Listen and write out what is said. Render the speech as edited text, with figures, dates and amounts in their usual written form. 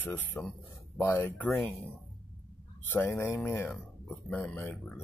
System by agreeing, saying amen with man-made religion.